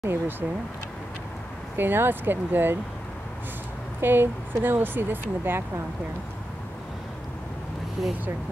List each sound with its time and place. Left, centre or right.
0.0 s speech: right
1.8 s speech: right
4.0 s speech: right
8.0 s speech: centre